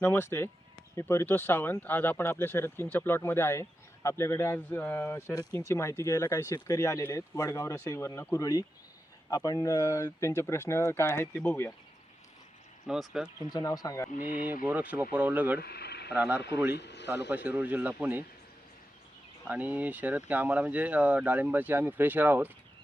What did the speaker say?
नमस्ते, मी परितोष सावंत. आज आपण आपल्या शरद किंगच्या प्लॉटमध्ये आहे. आपल्याकडे आज शरद किंगची माहिती घ्यायला काही शेतकरी आलेले आहेत वडगाव रसईवरनं, कुरळी. आपण त्यांचे प्रश्न काय आहेत ते बघूया. नमस्कार. तुमचं नाव सांगा. मी गोरक्ष बापूराव लगड, राहणार कुरुळी, तालुका शिरूर, जिल्हा पुणे. आणि शर्यत की आम्हाला म्हणजे डाळिंबाची आम्ही फ्रेशर आहोत.